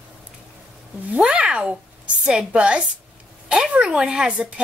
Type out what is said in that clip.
Wow, said Buzz. Everyone has a pet.